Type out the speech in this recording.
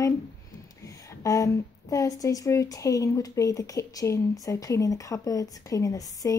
Thursday's routine would be the kitchen, so cleaning the cupboards, cleaning the sink.